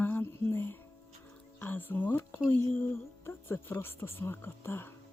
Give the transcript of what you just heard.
А з морквою, та це просто смакота.